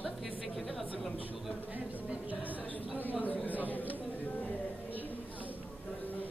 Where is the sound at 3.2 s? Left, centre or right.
Left.